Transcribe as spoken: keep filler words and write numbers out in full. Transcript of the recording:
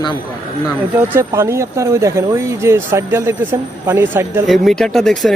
এটা হচ্ছে পানি আপনার ওই দেখেন ওই যে সাইড ডাল দেখতেছেন, পানি সাইড ডাল, এই মিটারটা দেখছেন।